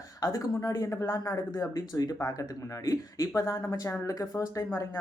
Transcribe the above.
அதுக்கு முன்னாடி என்னவெல்லாம் நடக்குது அப்படின்னு சொல்லிட்டு பார்க்கறதுக்கு முன்னாடி, இப்பதான் நம்ம சேனலுக்கு ஃபர்ஸ்ட் டைம் வரீங்க.